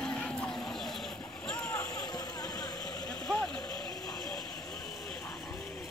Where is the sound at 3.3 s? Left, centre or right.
Centre.